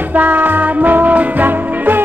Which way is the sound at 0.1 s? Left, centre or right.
Right.